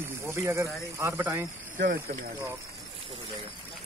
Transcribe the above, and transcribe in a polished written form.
वो भी अगर हाथ बटाएं। चलो चलें। तो आप तो हो जाएगा।